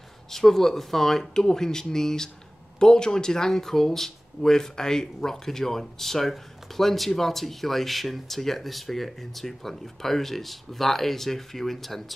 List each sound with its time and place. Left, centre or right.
0.3 s speech: centre